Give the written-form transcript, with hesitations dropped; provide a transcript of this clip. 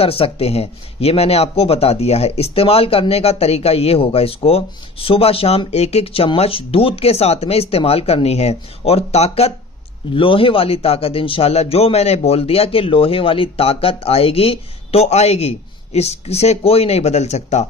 कर सकते हैं। ये मैंने आपको बता दिया है। इस्तेमाल करने का तरीका ये होगा, इसको सुबह शाम एक एक चम्मच दूध के साथ में इस्तेमाल करनी है। और ताकत, लोहे वाली ताकत, इंशाल्लाह जो मैंने बोल दिया कि लोहे वाली ताकत आएगी तो आएगी, इससे कोई नहीं बदल सकता।